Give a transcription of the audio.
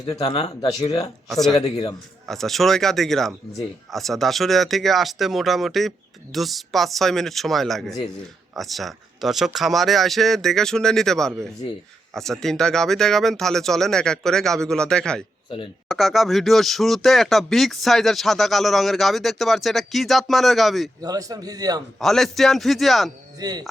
থানা দাশুড়িয়া, সরিকাদি গ্রাম। আচ্ছা, সরৈকাদি গ্রাম। জি। আচ্ছা, দাশুড়িয়া থেকে আসতে মোটামুটি 5-6 মিনিট সময় লাগে। জি জি। আচ্ছা, দর্শক খামারে এসে দেখে শুনে নিতে পারবে। জি। আচ্ছা, তিনটা গাভি দেখাবেন, তাহলে চলেন এক এক করে গাভিগুলো দেখাই। চলেন। কাকা, ভিডিওর শুরুতে একটা বিগ সাইজের সাদা কালো রঙের গাভি দেখতে পাচ্ছি, এটা কি জাতমানের গাভি? Holstein Friesian. Holstein Friesian. জি।